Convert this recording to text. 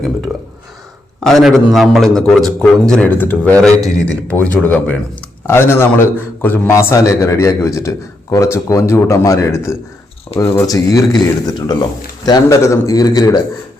പറ്റുക. അതിനായിട്ട് നമ്മളിന്ന് കുറച്ച് കൊഞ്ചിനെ എടുത്തിട്ട് വെറൈറ്റി രീതിയിൽ പൊരിച്ചു കൊടുക്കാൻ പോവുകയാണ്. അതിനെ നമ്മൾ കുറച്ച് മസാലയൊക്കെ റെഡിയാക്കി വെച്ചിട്ട് കുറച്ച് കൊഞ്ച് കൂട്ടന്മാരെ എടുത്ത് കുറച്ച് ഈർക്കിലി എടുത്തിട്ടുണ്ടല്ലോ. രണ്ടറ്റത്തും ഈർക്കിലിയുടെ